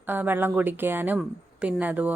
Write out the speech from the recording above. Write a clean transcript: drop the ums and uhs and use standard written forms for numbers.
വെള്ളം കുടിക്കാനും പിന്നെ അതുപോലെ.